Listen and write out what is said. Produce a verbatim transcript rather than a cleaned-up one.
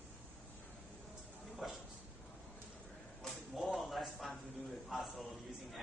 Any questions? Was it more or less fun to do the puzzle using